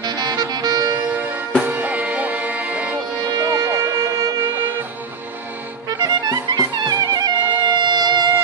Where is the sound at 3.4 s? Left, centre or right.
Right.